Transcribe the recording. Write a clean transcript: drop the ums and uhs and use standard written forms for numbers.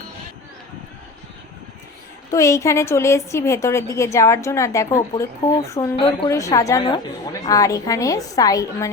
তো এইখানে চলে এসেছি ভেতরের দিকে যাওয়ার জন্য। আর দেখো ওপরে খুব সুন্দর করে সাজানো, আর এখানে মানে।